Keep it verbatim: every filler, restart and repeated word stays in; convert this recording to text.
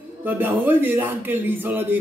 Dobbiamo vedere anche l'isola dei